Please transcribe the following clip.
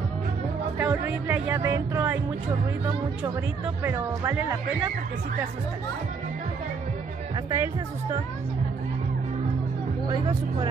Está horrible allá adentro, hay mucho ruido, mucho grito, pero vale la pena porque sí te asustas. Hasta él se asustó. Oigo su corazón.